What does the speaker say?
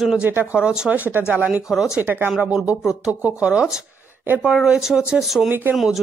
জন্য যেটা খরচ হয় সেটা জ্বালানি খরচ, এটাকে আমরা বলবো প্রত্যক্ষ খরচ। এরপরে রয়েছে হচ্ছে শ্রমিকের মজুরি।